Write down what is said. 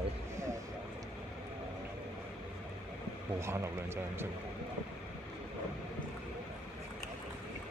無限流量就係咁先。